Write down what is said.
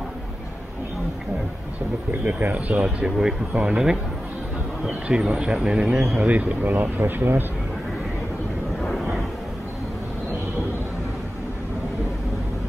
Okay, let's have a quick look outside, see if we can find anything. Not too much happening in there. Oh, these look more like fresh flowers.